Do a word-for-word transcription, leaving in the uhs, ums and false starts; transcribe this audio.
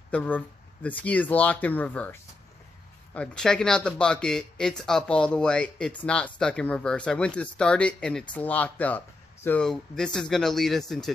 The, re- the ski is locked in reverse. I'm checking out the bucket. It's up all the way. It's not stuck in reverse. I went to start it and it's locked up. So this is gonna lead us into